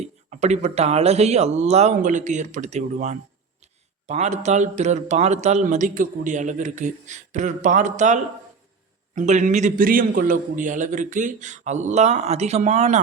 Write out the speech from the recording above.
அப்படிப்பட்ட அழகை அல்லாஹ் உங்களுக்கு ஏற்படுத்தி விடுவான். பார்த்தால் பிறர் பார்த்தால் மதிக்கக்கூடிய அளவிற்கு, பிறர் பார்த்தால் உங்களின் மீது பிரியம் கொள்ளக்கூடிய அளவிற்கு அல்லாஹ் அதிகமான.